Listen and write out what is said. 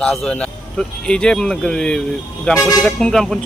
কাজ হয় না। তো এই যে গ্রাম পঞ্চায়েত, কোন গ্রাম পঞ্চায়েত?